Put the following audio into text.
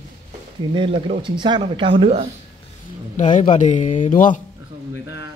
Thì nên là cái độ chính xác nó phải cao hơn nữa. Đấy, và để đúng không? Không, người ta.